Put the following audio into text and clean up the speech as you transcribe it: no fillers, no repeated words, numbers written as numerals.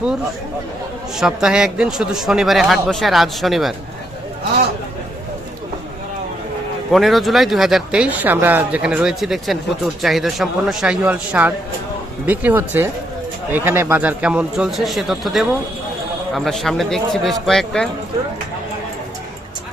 সপ্তাহে একদিন শুধু শনিবারে হাট বসে, আর আজ শনিবার 15 জুলাই 2023। আমরা যেখানে রয়েছি দেখছেন প্রচুর চাহিদা সম্পন্ন শাহিওয়াল সার বিক্রি হচ্ছে। এখানে বাজার কেমন চলছে সে তথ্য দেব। আমরা সামনে দেখছি বেশ কয়েকটা।